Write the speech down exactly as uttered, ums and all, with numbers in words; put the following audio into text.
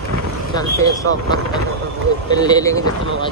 चलते हैं शॉप पर, पिन ले लेंगे जिससे मोबाइल।